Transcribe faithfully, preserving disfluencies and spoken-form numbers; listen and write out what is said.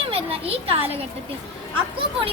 വരുന്ന ഈ കാലഘട്ടത്തിൽ അക്വാപോണിക്.